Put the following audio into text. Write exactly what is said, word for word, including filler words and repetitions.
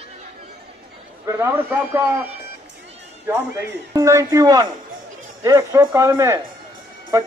गिरदावर साहब का जवाब बताइए। नाइन्टी वन, एक सौ इक्यानवे।